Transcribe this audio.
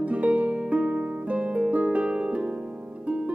(no speech)